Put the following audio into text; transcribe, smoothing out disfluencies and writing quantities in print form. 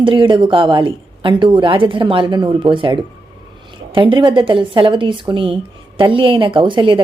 ఇంద్రియుడవు కావాలి అంటూ రాజధర్మాలను నూరిపోశాడు. తండ్రి వద్ద సెలవు తీసుకుని తల్లి అయిన కౌసల్య.